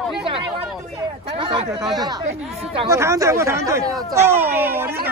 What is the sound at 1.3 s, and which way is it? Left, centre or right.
Speech, centre.